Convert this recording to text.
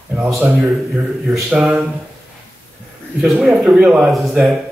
And all of a sudden you're stunned. Because what we have to realize is that